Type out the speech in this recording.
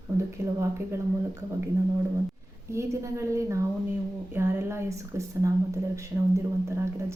ಒಂದು ಕೆಲವು ವಾಕ್ಯಗಳ ಮೂಲಕವಾಗಿ ನಾವು ನೋಡುವಂಥ ಈ ದಿನಗಳಲ್ಲಿ ನಾವು ನೀವು ಯಾರೆಲ್ಲ ಯೇಸು ಕ್ರಿಸ್ತ ನಾಮದಲ್ಲಿ ರಕ್ಷಣೆ ಹೊಂದಿರುವಂಥರಾಗಿರ.